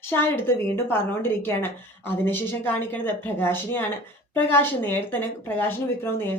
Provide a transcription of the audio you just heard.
ഷായെടുത്ത് വീണ്ടും പറഞ്ഞുകൊണ്ടിരിക്കുകയാണ്. അതിനുശേഷം കാണിക്കുന്നത് പ്രകാശിനെയാണ്. പ്രകാശിനും വിക്രവും നേരത്തെ.